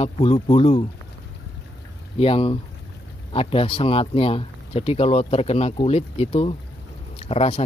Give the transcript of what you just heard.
Bulu-bulu yang ada sengatnya. Jadi kalau terkena kulit itu rasanya.